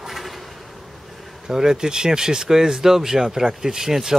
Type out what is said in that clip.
Teoretycznie wszystko jest dobrze, a praktycznie co?